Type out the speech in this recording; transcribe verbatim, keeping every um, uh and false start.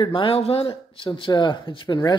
Miles on it since uh, it's been resting.